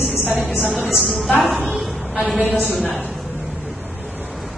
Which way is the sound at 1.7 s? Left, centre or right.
Centre.